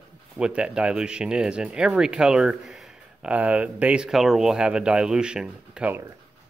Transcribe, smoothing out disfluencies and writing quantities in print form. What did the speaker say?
what that dilution is. And every color, base color will have a dilution color.